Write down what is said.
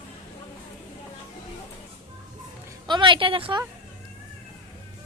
ও মা, এটা দেখো।